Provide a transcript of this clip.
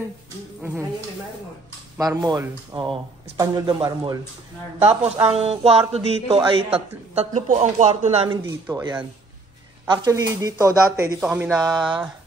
Marmol. Oo. Espanyol de Marmol. Tapos ang kwarto dito ay tatlo po ang kwarto namin dito. Ayan. Actually dito dati dito kami na.